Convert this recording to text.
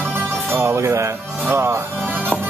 Oh, look at that. Oh.